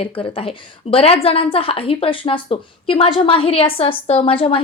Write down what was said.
करत आहे. बऱ्याच जणांचा हाही प्रश्न असतो की माझ्या माहेरी असं असतं, माझ्या माहेरी.